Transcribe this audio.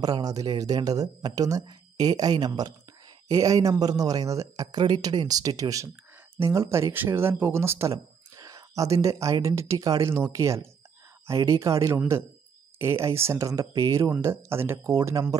നമ്പറാണ് അതിൽ എഴുതേണ്ടത്. മറ്റൊന്ന് AI number. AI number എന്ന് പറയുന്നത് അക്രഡിറ്റഡ് ഇൻസ്റ്റിറ്റ്യൂഷൻ, നിങ്ങൾ പരീക്ഷ എഴുതാൻ പോകുന്ന സ്ഥലം, അതിന്റെ ഐഡൻറ്റിറ്റി കാർഡിൽ നോക്കിയാൽ ID കാർഡിലുണ്ട് AI സെൻറ്ററിന്റെ പേരുമുണ്ട്, അതിന്റെ കോഡ് നമ്പർ.